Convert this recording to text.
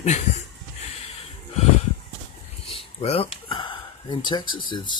Well, in Texas, it's